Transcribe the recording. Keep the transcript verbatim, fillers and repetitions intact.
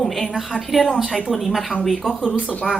ผมเองนะคะที่ได้ลองใช้ตัวนี้มาทั้ง week ก็คือรู้สึกว่า